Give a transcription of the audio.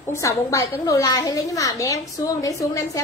46 47 cân đổ lại hay lên nhưng mà đen suông đem xem.